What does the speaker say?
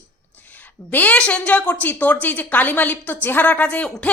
বেশ এনজয় করছি তোর যে কালিমা লিপ্ত চেহারাটা যে উঠে।